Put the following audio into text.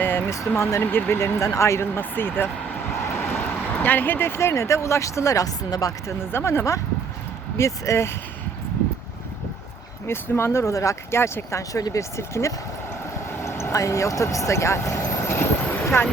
Müslümanların birbirlerinden ayrılmasıydı. Yani hedeflerine de ulaştılar aslında baktığınız zaman ama biz Müslümanlar olarak gerçekten şöyle bir silkinip, ay otobüste geldi.